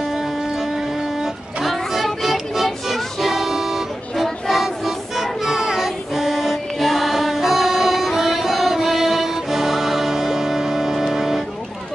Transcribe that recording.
Tam se pěkně češe, do tancu se nese.